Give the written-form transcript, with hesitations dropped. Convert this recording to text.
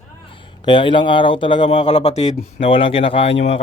Kaya ilang araw talaga mga kalapatid na walang kinakain yung mga